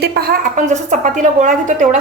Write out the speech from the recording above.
ते पहा, आपण जसं चपातीला गोळा घेतो तेवढा.